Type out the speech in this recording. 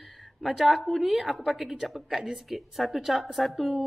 Macam aku ni, aku pakai kicap pekat je sikit. Satu.